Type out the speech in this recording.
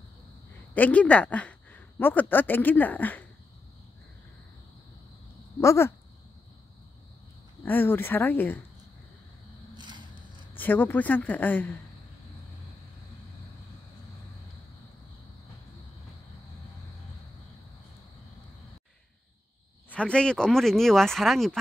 땡긴다. 먹고 또 땡긴다. 먹어. 아유, 우리 사랑이 최고 불상태. 아유. 삼색이 꽃물이 니와 사랑이.